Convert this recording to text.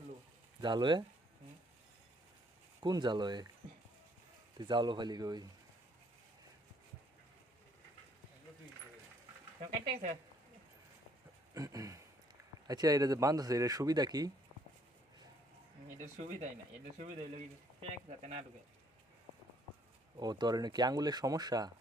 জালয়ে? কোন জালয়ে? তুই জালো ফালি কই? আচ্ছা, এটা যে বান্ধ, এটা সুবিধা কি? এটা সুবিধাই না, এটা সুবিধা হইলো কি প্যাক যাতে না ঢুকে। ও, তোর কি আঙ্গুলের সমস্যা?